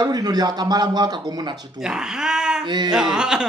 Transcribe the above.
Lino lyakamala mwaka gumu na kitundu.